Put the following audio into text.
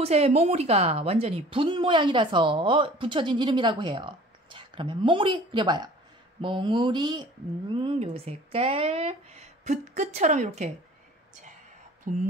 꽃의 몽우리가 완전히 붓 모양이라서 붙여진 이름이라고 해요. 자, 그러면 몽우리 그려봐요. 몽우리, 요 색깔 붓끝처럼 이렇게, 자, 붓.